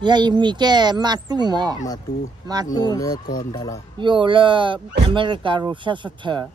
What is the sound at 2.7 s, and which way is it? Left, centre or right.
Speech, centre.